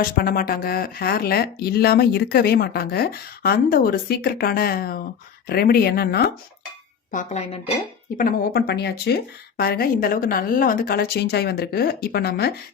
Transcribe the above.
Wash பண்ண மாட்டாங்க, ஹேரில் இல்லாமல் இருக்கவே மாட்டாங்க. அந்த ஒரு சீக்ரெட்டான ரெமெடி என்னன்னா பார்க்கலாம் என்னன்ட்டு. இப்போ நம்ம ஓப்பன் பண்ணியாச்சு. பாருங்கள், இந்த அளவுக்கு நல்லா வந்து கலர் சேஞ்ச் ஆகி வந்திருக்கு. இப்போ நம்ம